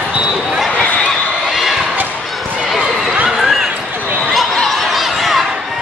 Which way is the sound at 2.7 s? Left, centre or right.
Right.